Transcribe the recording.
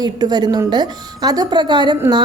ഇട്ടു വരുന്നുണ്ട്. അത് പ്രകാരം.